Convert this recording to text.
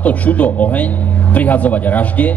To čudo oheň, prihadzovať ražde.